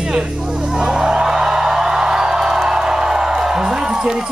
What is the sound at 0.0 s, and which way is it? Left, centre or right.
Music, centre.